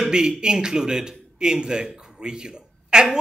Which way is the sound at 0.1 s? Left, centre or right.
Centre.